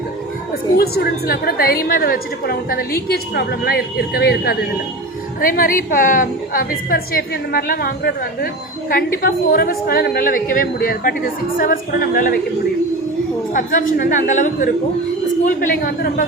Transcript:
இப்போ ஸ்கூல் ஸ்டூடெண்ட்ஸ்லாம் கூட தைரியமாக இதை வச்சுட்டு போகலாம். உங்களுக்கு அந்த லீக்கேஜ் ப்ராப்ளம்லாம் இருக்கவே இருக்காது இதில். அதே மாதிரி இப்போ விஸ்பர் ஸ்டேஃப்ரி அந்த மாதிரிலாம் வாங்குறது வந்து கண்டிப்பாக 4 ஹவர்ஸ் மேலே நம்மளால் வைக்கவே முடியாது. பட் இது 6 ஹவர்ஸ் கூட நம்மளால் வைக்க முடியும். அப்சார்ப்ஷன் வந்து அந்த அளவுக்கு இருக்கும். ஸ்கூல் பிள்ளைங்க வந்து ரொம்ப